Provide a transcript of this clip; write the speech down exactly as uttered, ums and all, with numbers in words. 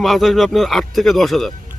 মাছ আসবে আপনার আট থেকে দশ হাজার।